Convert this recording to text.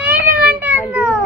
വണ്ടി.